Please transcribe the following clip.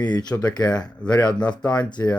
Що таке зарядна станція.